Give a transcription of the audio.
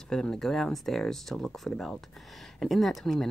For them to go downstairs to look for the belt. And in that 20 minutes,